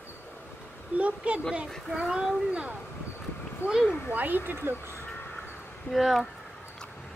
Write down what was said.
Look at the crown. Full white it looks. Yeah.